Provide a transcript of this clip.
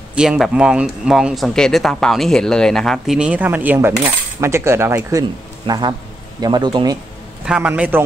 เอียงแบบมองสังเกตด้วยตาเปล่านี่เห็นเลยนะครับ ทีนี้ถ้ามันเอียงแบบนี้มันจะเกิดอะไรขึ้นนะครับ เดี๋ยวมาดูตรงนี้ ถ้ามันไม่ตรง